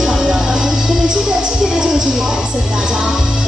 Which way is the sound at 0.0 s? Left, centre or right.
Centre.